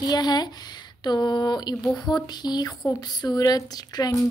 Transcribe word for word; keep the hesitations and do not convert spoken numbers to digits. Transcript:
किया है। तो ये बहुत ही खूबसूरत ट्रेंड।